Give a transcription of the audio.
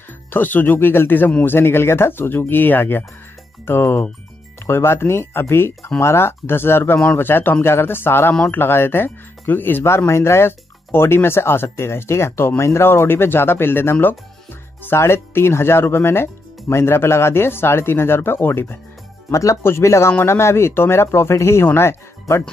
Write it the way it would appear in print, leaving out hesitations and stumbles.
तो सुजुकी गलती से मुंह से निकल गया था, सुजुकी ही आ गया, तो कोई बात नहीं। अभी हमारा 10,000 रुपये अमाउंट बचा है, तो हम क्या करते हैं सारा अमाउंट लगा देते हैं, क्योंकि इस बार महिंद्रा या ऑडी में से आ सकती है गाइस, ठीक है। तो महिंद्रा और ऑडी पे ज़्यादा पेल देते हैं हम लोग। 3,500 रुपये मैंने महिंद्रा पे लगा दिए, 3,500 रुपये ऑडी पे। मतलब कुछ भी लगाऊंगा ना मैं अभी तो मेरा प्रॉफिट ही होना है, बट।